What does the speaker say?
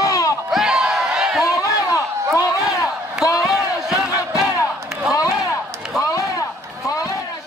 Colera, colera, colera, xerratera! Colera, colera, colera.